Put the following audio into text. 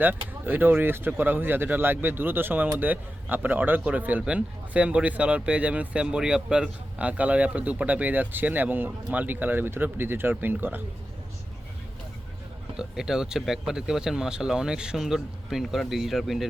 তো এটাও রেজিস্টার করা হয়েছে, যাদের লাগবে দ্রুত সময়ের মধ্যে আপনারা অর্ডার করে ফেলবেন। সেম বডি সালোয়ার পেয়ে যাবেন, সেম বডি আপনার কালারে আপনার দুপাটা পেয়ে যাচ্ছেন এবং মাল্টি কালারের ভিতরে ডিজিটাল প্রিন্ট করা। তো এটা হচ্ছে ব্যাকপার্ট দেখতে পাচ্ছেন, মাশাআল্লাহ অনেক সুন্দর প্রিন্ট করা ডিজিটাল প্রিন্টের।